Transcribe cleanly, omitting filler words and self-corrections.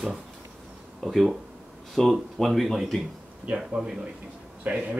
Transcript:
Okay, so 1 week not eating. Yeah, 1 week not eating. So I